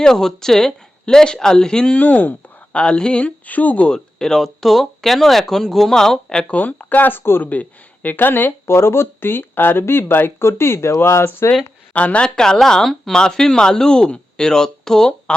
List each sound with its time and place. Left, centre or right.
0.0 s speech: centre
2.0 s speech: left
2.7 s speech: left
3.5 s speech: left
3.9 s speech: centre
6.5 s speech: left
7.4 s speech: left
11.9 s speech: left
12.2 s speech: centre